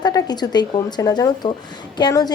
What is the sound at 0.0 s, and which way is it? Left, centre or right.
Speech, centre.